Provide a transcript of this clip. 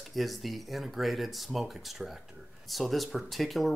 Is the integrated smoke extractor. So this particular